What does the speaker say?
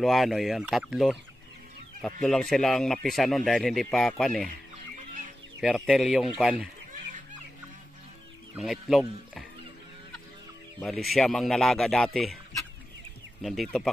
Luano, yan, tatlo. Tatlo lang sila ang napisa nun dahil hindi pa kwan eh. Fertile yung kwan. Mga itlog. Bali siyam ang nalaga dati. Nandito pa.